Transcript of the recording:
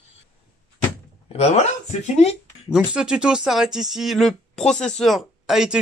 Et ben voilà, c'est fini. Donc ce tuto s'arrête ici. Le processeur a été